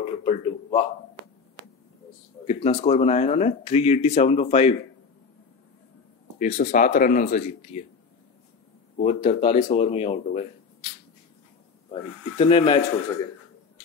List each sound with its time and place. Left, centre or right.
0.2 s a sound: left
2.4 s speech: left
6.3 s speech: left
8.9 s speech: left
11.9 s speech: left